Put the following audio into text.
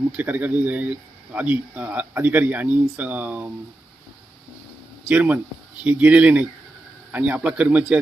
मुख्य कार्यकारी अधिकारी आणि चेअरमन हे गेलेले नाहीत आणि आपला कर्मचारी.